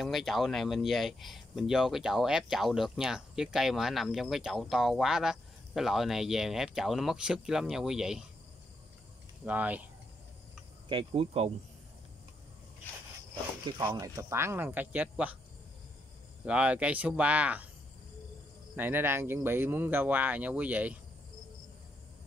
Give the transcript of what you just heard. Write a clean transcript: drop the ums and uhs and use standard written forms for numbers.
Trong cái chậu này mình về mình vô cái chậu ép chậu được nha, chứ cây mà nằm trong cái chậu to quá đó, cái loại này về ép chậu nó mất sức lắm nha quý vị. Rồi cây cuối cùng, cái con này tao tán nó cái chết quá. Rồi cây số 3 này nó đang chuẩn bị muốn ra hoa rồi nha quý vị.